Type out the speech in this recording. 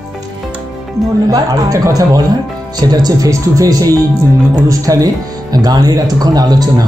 ধন্যবাদ। আরেকটা কথা বলার, সেটা হচ্ছে face to face এই অনুষ্ঠানে গানের এতক্ষণ আলোচনা।